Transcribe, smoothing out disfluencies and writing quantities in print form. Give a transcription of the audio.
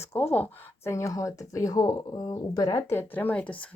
Обов'язково за нього його уберете і отримаєте.